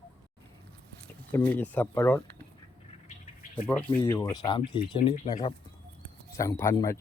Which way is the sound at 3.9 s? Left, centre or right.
Centre.